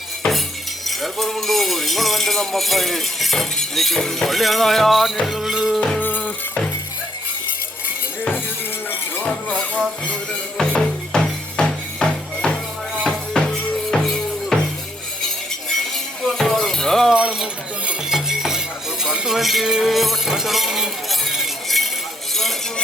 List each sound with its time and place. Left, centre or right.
0.2 s music: centre
0.9 s a sound: centre
5.2 s music: centre
6.0 s music: left
9.2 s speech: centre
10.6 s music: centre
16.2 s music: centre
17.1 s a sound: centre
18.1 s music: centre
19.4 s music: centre